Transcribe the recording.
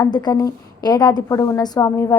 అందుకని ఏడాది పొడవున స్వామివారి.